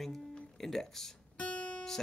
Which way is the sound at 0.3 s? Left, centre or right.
Centre.